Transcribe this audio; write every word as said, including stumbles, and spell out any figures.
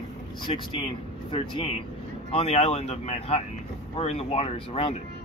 sixteen thirteen on the island of Manhattan, or in the waters around it.